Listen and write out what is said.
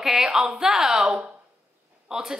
Okay, although Ulta